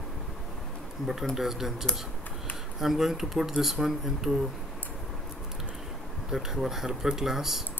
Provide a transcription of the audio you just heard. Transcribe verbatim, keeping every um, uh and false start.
Button dash danger. I'm going to put this one into that our helper class.